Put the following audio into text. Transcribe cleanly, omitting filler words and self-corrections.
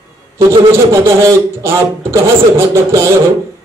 क्योंकि मुझे पता है आप कहाँ से भाग भाग के आए हो।